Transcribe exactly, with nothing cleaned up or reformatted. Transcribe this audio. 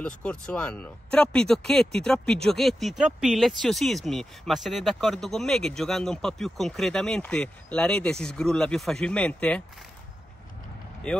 Lo scorso anno. Troppi tocchetti, troppi giochetti, troppi leziosismi. Ma siete d'accordo con me che giocando un po' più concretamente la rete si sgrulla più facilmente? E